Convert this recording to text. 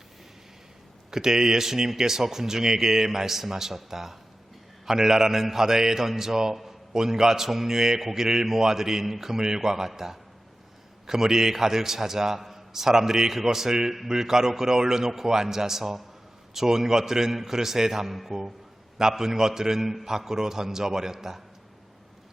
그때 예수님께서 군중에게 말씀하셨다. 하늘나라는 바다에 던져 온갖 종류의 고기를 모아들인 그물과 같다. 그물이 가득 차자 사람들이 그것을 물가로 끌어올려 놓고 앉아서 좋은 것들은 그릇에 담고 나쁜 것들은 밖으로 던져버렸다.